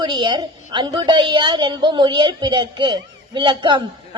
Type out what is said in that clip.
உரியர் அன்புடையார் என்போம் உரியர் பிறர்க்கு. விளக்கம்.